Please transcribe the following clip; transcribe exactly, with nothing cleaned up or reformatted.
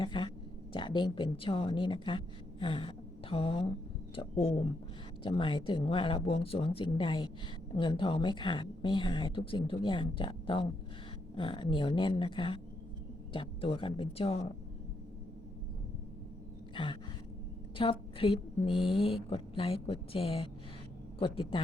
นะคะ จะเด้งเป็นช่อนี่นะคะ ท้องจะอูม จะหมายถึงว่าเราบวงสรวงสิ่งใด เงินทองไม่ขาดไม่หายทุกสิ่งทุกอย่างจะต้อง เหนียวแน่นนะคะ จับตัวกันเป็นช่อ ค่ะ ชอบคลิปนี้กดไลค์กดแชร์ กดติดตาม